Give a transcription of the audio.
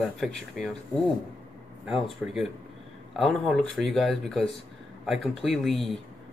That picture, to be honest. Ooh, now it's pretty good. I don't know how it looks for you guys because I completely